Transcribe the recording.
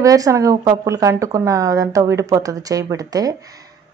వేరుశనగ పప్పులకు అంటుకున్న అదంతా విడిపోతుంది చేయి పెడితే.